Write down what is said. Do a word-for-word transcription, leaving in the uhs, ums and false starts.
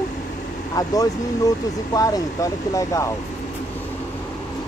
A dois minutos e quarenta, olha que legal.